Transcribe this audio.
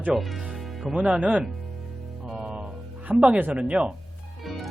하죠. 금은화는 한방에서는요.